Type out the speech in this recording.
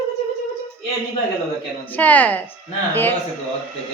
এ নিবা গেল কেন? শেষ। না, আরো আছে তো অর্ধেক।